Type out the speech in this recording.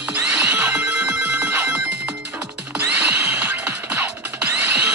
(no speech)